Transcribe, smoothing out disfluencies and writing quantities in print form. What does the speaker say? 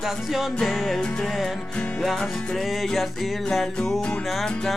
Estación del tren, las estrellas y la luna.